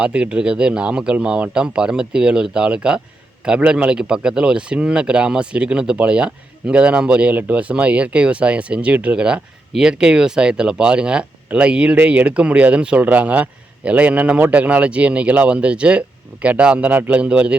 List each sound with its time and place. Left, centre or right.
0.0 s speech: centre